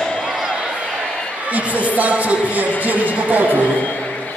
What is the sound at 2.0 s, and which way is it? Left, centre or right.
Speech, right.